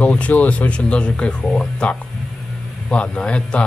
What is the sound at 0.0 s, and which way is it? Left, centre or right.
Speech, centre.